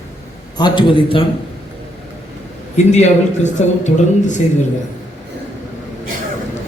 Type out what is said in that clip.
ஆற்றுவதைத்தான் இந்தியாவில் கிறிஸ்தவம் தொடர்ந்து செய்து வருகிறது.